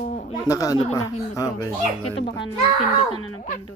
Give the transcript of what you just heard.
Nakaano pa? Hihilahin mo to. Ah, okay. Ito baka na pindutan na ng pindot.